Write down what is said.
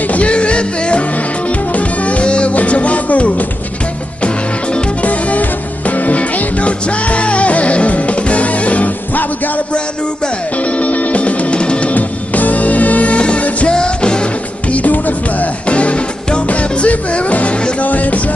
You in there. Yeah, what you want move? Ain't no time. Papa got a brand new bag. He doing the jump, he doing the fly. Don't let see, baby, you know it's.